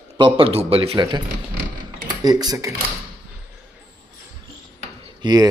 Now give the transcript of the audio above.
Proper धूप वाली flat है। एक सेकेंड, ये।